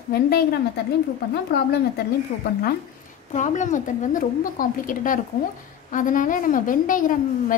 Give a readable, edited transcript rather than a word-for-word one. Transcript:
Venn diagram மெத்தட்லையும் prove பண்ணலாம், problem மெத்தட்லையும் prove பண்ணலாம். Problem method வந்து ரொம்ப காம்ப்ளிகேட்டடாக இருக்கும். அதனால் நம்ம வென் டயக்ராம்.